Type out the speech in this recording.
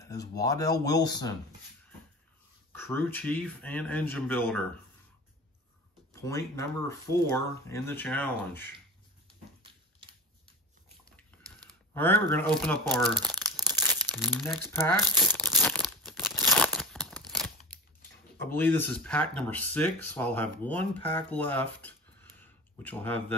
That is Waddell Wilson, crew chief and engine builder. Point number 4 in the challenge. All right, we're going to open up our next pack. I believe this is pack number 6. So I'll have one pack left, which will have